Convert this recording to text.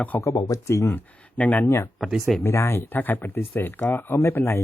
เขาก็บอกว่าจริง ดังนั้นเนี่ยปฏิเสธไม่ได้ ถ้าใครปฏิเสธก็เออไม่เป็นไร